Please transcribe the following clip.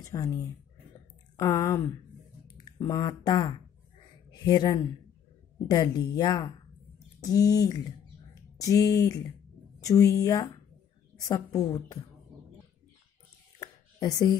पहचानिए। आम, माता, हिरन, डलिया, कील, चील, चुईया, सपूत। ऐसे ही।